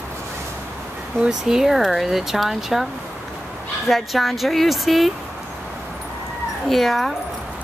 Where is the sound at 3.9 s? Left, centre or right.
Centre.